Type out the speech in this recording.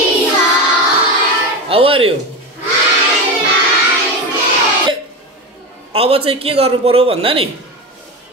How are you? अब चाहिँ के गर्नु पर्यो भन्दा नि।